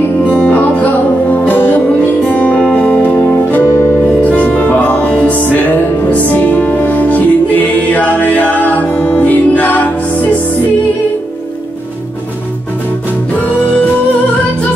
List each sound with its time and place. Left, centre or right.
0.3 s music: left
3.6 s music: left
4.2 s music: left